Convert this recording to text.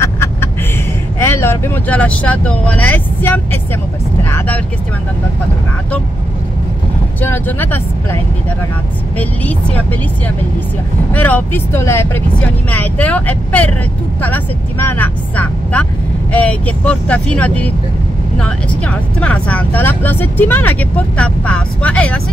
E allora abbiamo già lasciato Alessia e siamo per strada perché stiamo andando al patronato. C'è una giornata splendida, ragazzi, bellissima, bellissima, bellissima. Però ho visto le previsioni meteo e per tutta la settimana santa, che porta fino a no, si chiama la settimana santa, la settimana che porta a Pasqua è la